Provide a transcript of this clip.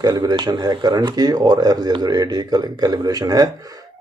Calibration है current की और F008 calibration है।